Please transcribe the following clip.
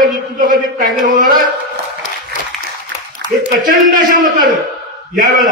नेतृत्वाखाली पॅनल होणार आहे. हे प्रचंड अशा मतानं यावेळेला.